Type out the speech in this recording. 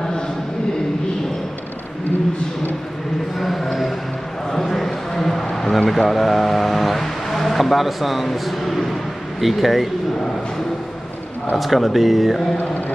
And then we got Kambata Sons EK. That's gonna be